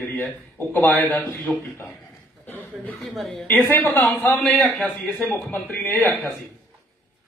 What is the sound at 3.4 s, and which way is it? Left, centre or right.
A man's voice, left.